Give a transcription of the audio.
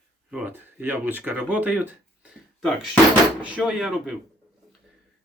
От, яблучка працюють. Так, що я робив?